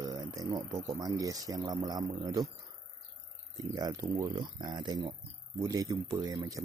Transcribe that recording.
Tengok pokok manggis yang lama-lama tu. Tinggal tunggu tu. Tengok. Boleh jumpa yang macam.